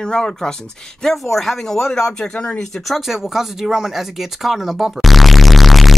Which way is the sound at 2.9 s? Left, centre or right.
Centre.